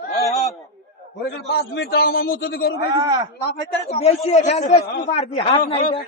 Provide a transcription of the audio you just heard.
5 minute আমার মতো গরু বেশি ফেলবে পারবি হাত নাই।